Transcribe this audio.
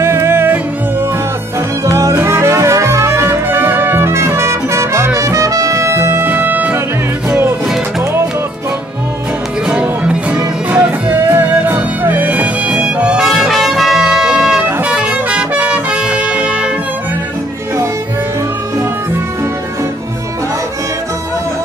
Vengo a saludarte. Venimos todos con gusto y placer a felicitar. El día que